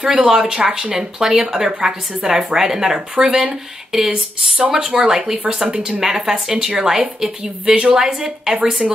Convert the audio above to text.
Through the law of attraction and plenty of other practices that I've read and that are proven, it is so much more likely for something to manifest into your life if you visualize it every single